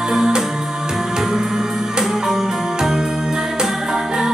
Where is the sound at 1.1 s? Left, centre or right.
Centre.